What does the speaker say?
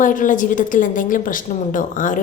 ആയിട്ടുള്ള ജീവിതത്തിൽ എന്തെങ്കിലും പ്രശ്നമുണ്ടോ? ആരോ?